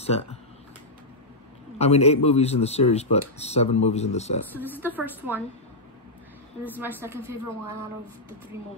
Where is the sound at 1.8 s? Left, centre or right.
Centre.